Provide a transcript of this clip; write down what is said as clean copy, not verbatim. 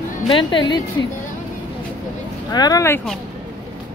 Vente, Litzy. Agárrala, hijo.